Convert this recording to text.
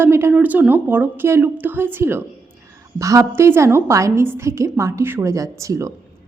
মেটানোর জন্য পরকীয়ায় লুপ্ত হয়েছিল। ভাবতেই যেন পায়ের নিচ থেকে মাটি সরে যাচ্ছিল।